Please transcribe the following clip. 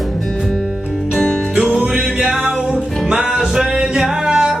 Który miał marzenia.